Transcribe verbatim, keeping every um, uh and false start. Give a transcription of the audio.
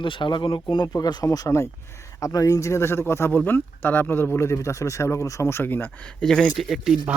কিন্তু শ্যাওলা কোনো কোনো প্রকার সমস্যা নাই। আপনার ইঞ্জিনিয়ারদের সাথে কথা বলবেন, তারা আপনাদের বলে দেবে যে আসলে শ্যাওলা কোনো সমস্যা কিনা। এই যেখানে একটি একটি ইট।